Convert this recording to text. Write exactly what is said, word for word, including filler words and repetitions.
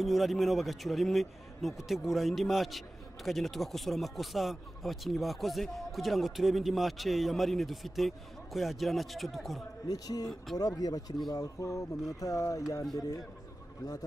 Nyura rimwe nabo bagacyura rimwe, ni ugutegura indi match, tukagenda tugakosora amakosa abakinnyi bakoze kugira ngo turebe indi match ya Marine dufite ko yagira nacyo icyo dukora. Niki wari wabwiye abakinnyi bawe ko mu minota ya mbere?